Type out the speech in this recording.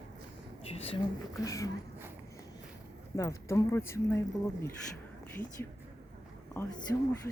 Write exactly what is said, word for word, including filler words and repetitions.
Зараз я вам покажу. Да, в тому році в неї було більше квітів, а в цьому.